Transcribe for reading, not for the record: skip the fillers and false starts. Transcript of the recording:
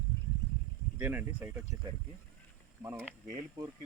ఇదేనండి సైట్ వచ్చేసరికి మనం వేల్పూర్కి.